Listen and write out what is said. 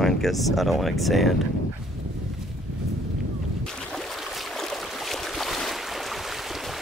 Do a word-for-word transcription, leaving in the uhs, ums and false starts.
Because I don't like sand.